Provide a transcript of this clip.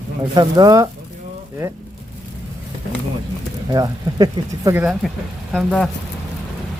감사합니다. 예. 방송하시는 거예요? 야, 즉석에서 감사합니다.